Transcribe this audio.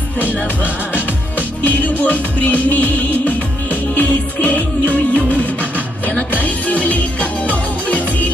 И любовь прими искреннюю. Я на край земли готов.